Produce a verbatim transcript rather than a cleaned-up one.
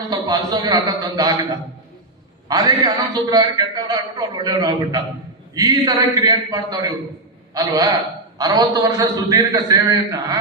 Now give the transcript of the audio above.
ಸ್ವಲ್ಪ ಅಲ್ಸೋಗಿರೋ ಅನ್ನ ತಂದು ಹಾಕಿದ. ಅದಕ್ಕೆ ಅನಂತ ಸುಬ್ಬರಾವ್ ಕೆಟ್ಟವ್ರು ಆಗ್ಬಿಟ್ಟು ಅವ್ನು ಒಳ್ಳೆಯವ್ರು ಆಗ್ಬಿಟ್ಟ. ಈ ತರ ಕ್ರಿಯೇಟ್ ಮಾಡ್ತಾವ್ರೆ ಇವರು, ಅಲ್ವಾ? ಅರವತ್ತು ವರ್ಷ ಸುದೀರ್ಘ ಸೇವೆಯನ್ನ.